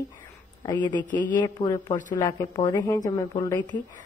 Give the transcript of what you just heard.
और ये देखिए, ये पूरे पोर्चुला के पौधे हैं जो मैं बोल रही थी।